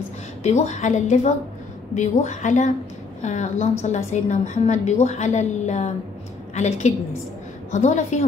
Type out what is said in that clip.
بيروح على ال liver، بيروح على اللهم صل على سيدنا محمد، بيروح على ال kidneys. هذول فيهم.